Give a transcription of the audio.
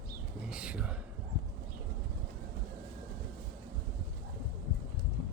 Ніщо.